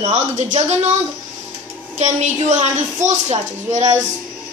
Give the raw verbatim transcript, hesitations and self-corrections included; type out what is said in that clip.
The Juggernog can make you handle four scratches, whereas